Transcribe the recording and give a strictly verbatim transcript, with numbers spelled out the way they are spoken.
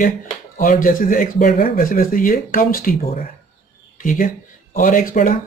है, और जैसे जैसे x बढ़ रहा है वैसे वैसे ये कम स्टीप हो रहा है, ठीक है। और x बढ़ा।